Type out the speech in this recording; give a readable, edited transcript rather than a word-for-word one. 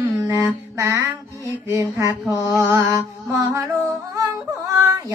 นะ บางทีคืนขัดคอ บ่ลงคอย